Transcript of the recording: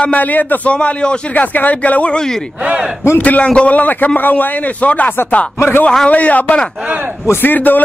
Maaliyadda Soomaaliya oo shirkaas ka qayb gala wuxuu yidhi Puntland gobollada ka maqan waa inay soo dhacsataa. Marka waxaan la yaabana wasiir.